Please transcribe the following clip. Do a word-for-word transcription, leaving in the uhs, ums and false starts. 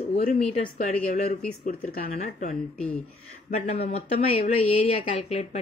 ஒரு மீட்டர் ஸ்கொயருக்கு எவ்வளோ ருபீஸ் கொடுத்துருக்காங்கன்னா டுவெண்ட்டி. பட் நம்ம மொத்தமாக எவ்வளோ ஏரியா கால்குலேட் பண்ணி.